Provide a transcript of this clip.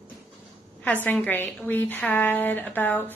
Has been great. We've had about